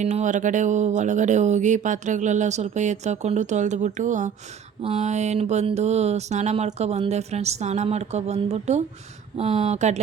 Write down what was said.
ಇನ್ನು ಹೊರಗಡೆ ಒಳಗಡೆ ಹೋಗಿ ಪಾತ್ರೆಗಳೆಲ್ಲ ಸ್ವಲ್ಪ ಎತ್ತಾಕೊಂಡು ತೊಳೆದ್ಬಿಟ್ಟು ಏನು ಬಂದು ಸ್ನಾನ ಮಾಡ್ಕೊ ಬಂದೆ ಫ್ರೆಂಡ್ಸ್. ಸ್ನಾನ ಮಾಡ್ಕೊ ಬಂದ್ಬಿಟ್ಟು ಕಡಲೆ.